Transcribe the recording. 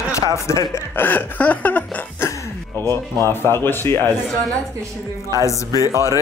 کفتر. آقا موفق باشی. از خجالت کشیدیم. آره.